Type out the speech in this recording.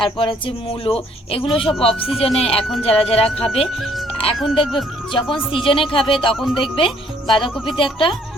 তারপর হচ্ছে মূলো, এগুলো সব অফ সিজনে এখন যারা যারা খাবে, এখন দেখবে যখন সিজনে খাবে তখন দেখবে বাঁধাকপিতে একটা